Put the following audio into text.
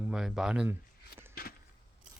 정말 많은.